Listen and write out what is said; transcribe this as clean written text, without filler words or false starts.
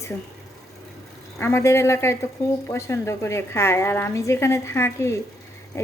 আমাদের এলাকায় তো খুব পছন্দ করে খায়, আর আমি যেখানে থাকি।